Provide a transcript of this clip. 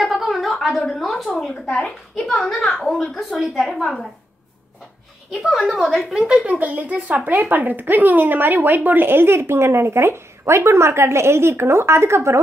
இந்த பக்கம் வந்து அதோட நோட்ஸ் உங்களுக்கு தரேன். இப்போ வந்து நான் உங்களுக்கு சொல்லித்தரேன் வாங்க. இப்போ வந்து முதல் Twinkle Twinkle Little Star play பண்ணுறதுக்கு நீங்கள் இந்த மாதிரி ஒயிட் போர்டில் எழுதியிருப்பீங்கன்னு நினைக்கிறேன். White board மார்க்கரில் எழுதியிருக்கணும். அதுக்கப்புறம்